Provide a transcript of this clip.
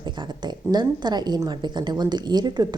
ಬೇಕಾಗುತ್ತೆ. ನಂತರ ಏನು ಮಾಡಬೇಕಂದ್ರೆ ಒಂದು 2.